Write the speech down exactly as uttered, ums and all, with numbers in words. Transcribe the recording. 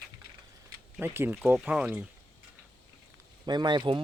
ไม่กินกบเฮานี่ ใหม่ๆผม